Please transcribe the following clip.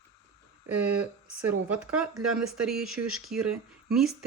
Сироватка для нестаріючої шкіри містить.